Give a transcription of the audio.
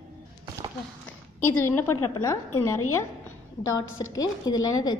இது என்ன பண்ணுறப்பனா, இது நிறைய டாட்ஸ் இருக்குது. இதில் என்னது?